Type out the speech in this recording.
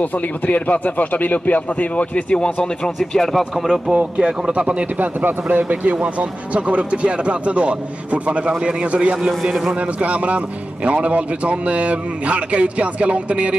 Som ligger på tredje platsen. Första bil upp i alternativet var Christer Johansson ifrån sin fjärde plats. Kommer upp och kommer att tappa ner till femte platsen för det är Beck Johansson som kommer upp till fjärde platsen då. Fortfarande fram i ledningen så är det Jenny Lundgren ifrån MSK Hammarland. Arne Valfridsson halkar ut ganska långt där nere.